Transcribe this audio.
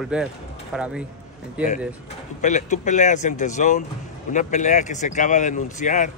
Volver para mí, ¿me entiendes? Tú peleas en DAZN, una pelea que se acaba de anunciar.